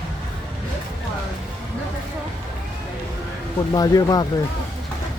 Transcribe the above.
คนมาเยอะมากเลย